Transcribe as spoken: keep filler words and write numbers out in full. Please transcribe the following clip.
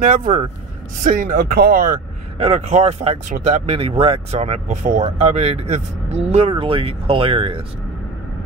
Never seen a car in a Carfax with that many wrecks on it before. I mean, it's literally hilarious.